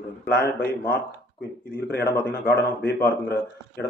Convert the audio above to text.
Planet by Mark Quinn. இது இருக்கிற இடம் பார்த்தீங்கன்னா கார்டன் ஆஃப் பே பார்க்குங்கிற.